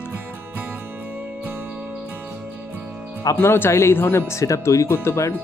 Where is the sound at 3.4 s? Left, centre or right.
Left.